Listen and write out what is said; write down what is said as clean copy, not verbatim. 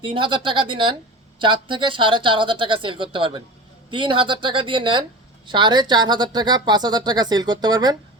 3000 টাকা দিয়ে নেন, 4 থেকে 4500 টাকা সেল করতে পারবেন। 3000 টাকা দিয়ে নেন, 4500 টাকা, 5000 টাকা সেল করতে পারবেন।